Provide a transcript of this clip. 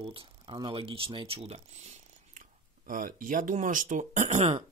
Вот аналогичное чудо. Я думаю, что